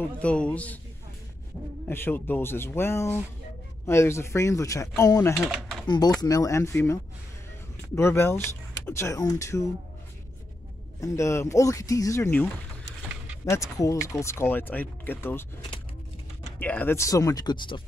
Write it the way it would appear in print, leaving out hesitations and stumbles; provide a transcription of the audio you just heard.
Those. I showed those as well. Oh, there's the frames, which I own. I have both male and female. Doorbells, which I own too. And oh, look at these. These are new. That's cool. Those gold skullites. I get those. Yeah, that's so much good stuff.